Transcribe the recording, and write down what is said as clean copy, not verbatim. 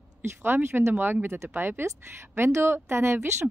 Ich freue mich, wenn du morgen wieder dabei bist. Wenn du deine Vision